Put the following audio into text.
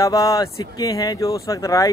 अलावा सिक्के हैं जो उस वक्त राइज।